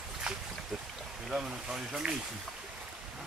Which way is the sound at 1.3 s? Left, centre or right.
Centre.